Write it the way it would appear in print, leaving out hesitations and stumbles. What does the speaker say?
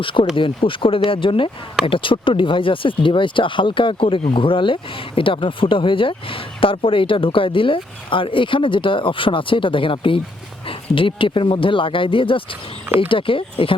Push করে দেবেন। Push করে দেওয়ার জন্যে একটা ছোট্ট ডিভাইস আছে, ডিভাইসটা হালকা করে ঘোরালে এটা আপনার ফুটা হয়ে যায়। তারপরে এটা ঢুকায় দিলে, আর এখানে যেটা অপশন আছে এটা দেখেন, আপনি ড্রিপ টেপের মধ্যে লাগাই দিয়ে জাস্ট এইটাকে এখানে।